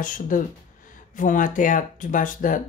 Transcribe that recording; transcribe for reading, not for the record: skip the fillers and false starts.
Vão até debaixo da,